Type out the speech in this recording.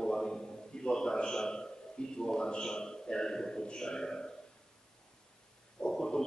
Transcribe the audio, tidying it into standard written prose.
Hivatását, hitvallását, elhivatottságát. Alkotó.